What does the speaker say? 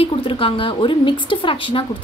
கொடுத்துருக்காங்க? ஒரு மிக்ஸ்டு ஃப்ராக்ஷனாக.